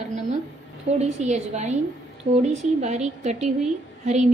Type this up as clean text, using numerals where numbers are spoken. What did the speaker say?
नमक, थोड़ी सी अजवाइन, थोड़ी सी बारीक कटी हुई हरी।